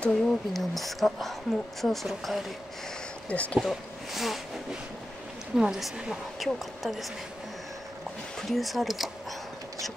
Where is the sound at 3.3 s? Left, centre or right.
Centre.